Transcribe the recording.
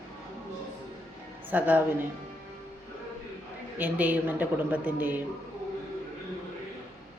സഖാവിന് എന്റെയും എന്റെ കുടുംബത്തിന്റെയും.